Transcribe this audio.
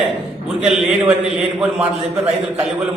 ఊరికే లేనివన్నీ లేనిపోని మాటలు చెప్పి రైతులు కలిబొలి.